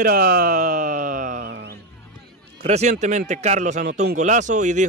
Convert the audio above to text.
Recientemente Carlos anotó un golazo y dijo: